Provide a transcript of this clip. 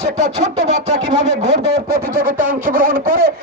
একটা ছোট্ট বাচ্চা কিভাবে ঘোড়দৌড় প্রতিযোগিতা অংশগ্রহণ করে।